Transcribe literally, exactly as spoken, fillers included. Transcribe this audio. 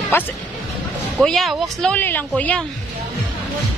Pas Kuya, walk slowly lang, kuya.